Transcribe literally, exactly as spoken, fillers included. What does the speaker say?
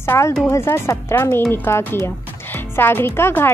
साल दो हज़ार सत्रह में निकाह किया। सागरिका।